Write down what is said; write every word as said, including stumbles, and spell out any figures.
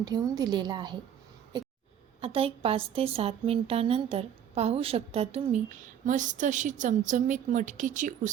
ठेवून दिलेला आहे. आता एक पाच ते सात मिनिटांनंतर पाहू शकता तुम्ही, मस्त अशी चमचमीत मटकीची.